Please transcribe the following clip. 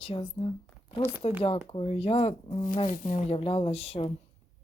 Чесно. Просто дякую. Я навіть не уявляла, що.